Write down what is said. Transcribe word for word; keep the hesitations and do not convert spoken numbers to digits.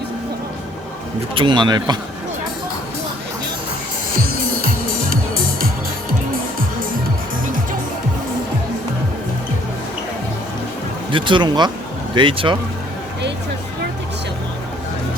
육종 마늘빵. 뉴트론과 네이처? Nature's Protection.